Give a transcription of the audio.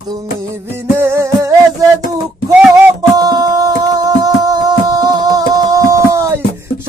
তুমি বিনে যে দুঃখ পাই।